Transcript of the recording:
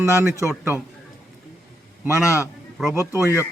ఆనందాన్ని చూడటం మన ప్రభుత్వం యొక్క.